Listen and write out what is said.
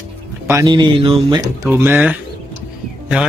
पानी नहीं, तो मैं यहाँ।